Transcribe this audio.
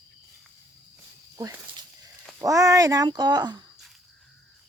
โอ้ย ว้ายน้ำเกาะ